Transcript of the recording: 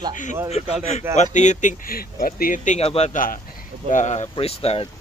What do you call that? What do you think? What do you think about the pre-start?